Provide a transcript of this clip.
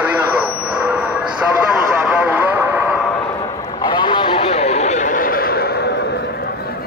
ना करो, सबका मुसाफा होगा। आराम नाल रुके रहो, रुके रहो।